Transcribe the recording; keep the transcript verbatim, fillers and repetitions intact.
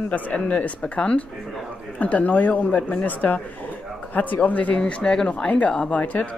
Das Ende ist bekannt. Und der neue Umweltminister hat sich offensichtlich nicht schnell genug eingearbeitet.